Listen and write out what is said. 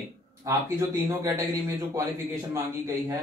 आपकी जो तीनों कैटेगरी में जो क्वालिफिकेशन मांगी गई है।